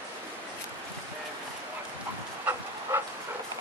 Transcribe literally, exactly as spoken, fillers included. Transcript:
(no speech)